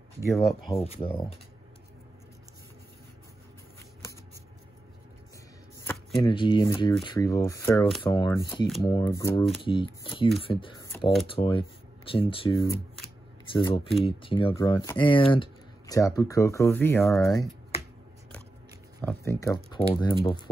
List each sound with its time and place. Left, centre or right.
0.4 s speech: centre
5.9 s speech: centre
19.0 s speech: centre